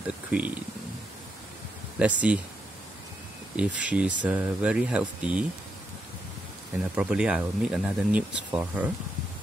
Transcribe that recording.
The queen. Let's see if she's very healthy, and probably I will make another newt for her.